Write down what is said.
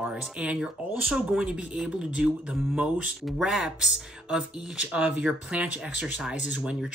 And you're also going to be able to do the most reps of each of your planche exercises when you're